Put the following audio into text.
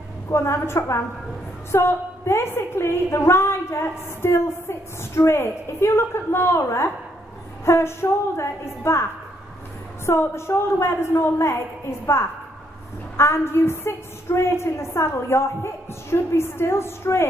Go on, have a trot round. So basically, the rider still sits straight. If you look at Laura, her shoulder is back. So the shoulder where there's no leg is back. And you sit straight in the saddle. Your hips should be still straight.